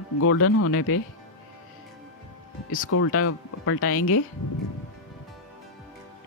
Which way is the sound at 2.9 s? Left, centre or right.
Left.